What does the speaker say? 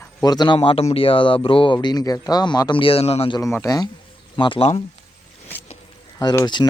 ஒருத்தனா மாட்ட முடியாதா ப்ரோ அப்படின்னு கேட்டால் மாட்ட முடியாதுன்னுலாம் நான் சொல்ல மாட்டேன், மாட்டலாம். அதில் ஒரு சின்ன